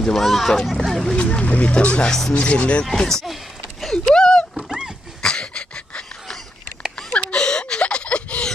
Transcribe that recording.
Du må liker det. Vi tar plassen til den.